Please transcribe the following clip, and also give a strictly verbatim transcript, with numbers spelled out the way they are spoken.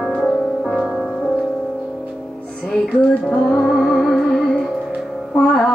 Say goodbye while.